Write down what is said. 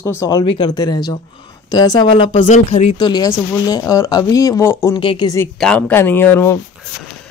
उसको सॉल्व भी करते रह जाओ। तो ऐसा वाला पज़ल ख़रीद तो लिया सुबुल ने, और अभी वो उनके किसी काम का नहीं है और वो।